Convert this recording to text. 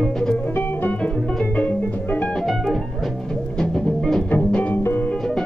(no speech)